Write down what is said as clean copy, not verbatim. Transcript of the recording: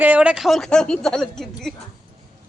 एवढ्या खाऊन खाऊन झालं किती.